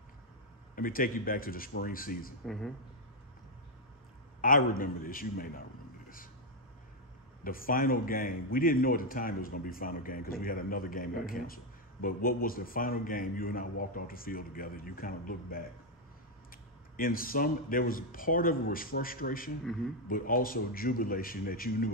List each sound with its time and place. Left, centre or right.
0.7 s a man's voice: left
2.4 s speech: centre
4.4 s a man's voice: left
7.4 s a man's voice: left
16.9 s a man's voice: left